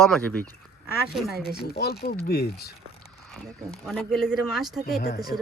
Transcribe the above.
কম আছে বীজ। আসো নাই বেশি, অল্প বীজ। দেখো অনেক বেলে যেরকম আঁশ থাকে, এটাতে।